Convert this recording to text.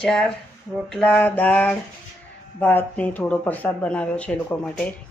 ચાર રોટલા, દાળ, ભાતની થોડો પ્રસાદ બનાવ્યો છે એ લોકો માટે.